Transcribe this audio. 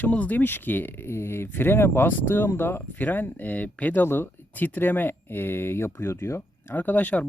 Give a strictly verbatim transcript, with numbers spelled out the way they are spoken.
Arkadaşımız demiş ki e, frene bastığımda fren e, pedalı titreme e, yapıyor diyor. Arkadaşlar.